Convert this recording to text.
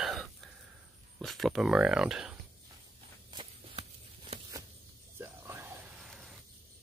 Let's flip them around. So.